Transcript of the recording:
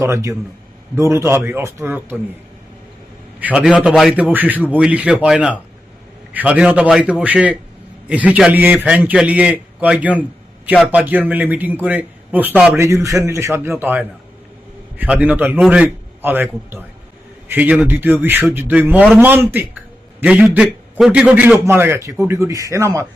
করার জন্য দৌড়তে হবে অস্ত্রশস্ত্র নিয়ে। স্বাধীনতা বাড়িতে বসে শুধু বই লিখলে হয় না। স্বাধীনতা বাড়িতে বসে এসি চালিয়ে, ফ্যান চালিয়ে, কয়েকজন চার পাঁচজন মিলে মিটিং করে প্রস্তাব রেজলিউশন নিলে স্বাধীনতা হয় না। স্বাধীনতা লড়ে আদায় করতে হয়। সেই জন্য দ্বিতীয় বিশ্বযুদ্ধই মর্মান্তিক, যে যুদ্ধে কোটি কোটি লোক মারা গেছে, কোটি কোটি সেনা।